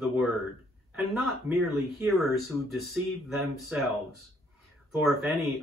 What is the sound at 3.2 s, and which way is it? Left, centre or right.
Speech, centre.